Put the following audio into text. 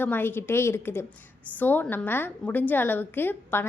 அதிகமாகிக்கிட்டே இருக்குது. ஸோ நம்ம முடிஞ்ச அளவுக்கு பண.